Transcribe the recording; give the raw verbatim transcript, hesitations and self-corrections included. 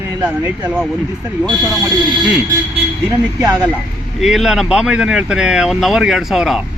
ಇಲ್ಲ, ನಾನು ಹೇಳ್ತಾ ಅಲ್ವಾ, ಒಂದ್ ದಿವಸದಲ್ಲಿ ಏಳು ಸಾವಿರ ಮಾಡಿದೀನಿ. ಹ್ಮ್ ದಿನನಿತ್ಯ ಆಗಲ್ಲ. ಇಲ್ಲ, ನಮ್ಮ ಬಾಮೈದನೇ ಹೇಳ್ತಾನೆ, ಒನ್ ಅವರ್ಗೆ ಎರಡು ಸಾವಿರ.